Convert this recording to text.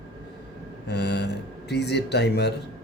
ফ্রিজের টাইমার।